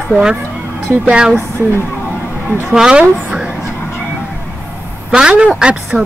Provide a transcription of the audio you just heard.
4th, 2012. Final episode.